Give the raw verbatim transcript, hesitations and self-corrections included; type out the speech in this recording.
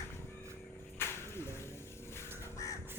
Lunch.